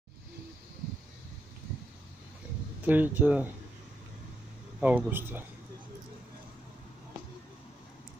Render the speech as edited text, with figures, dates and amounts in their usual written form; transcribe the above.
3 августа.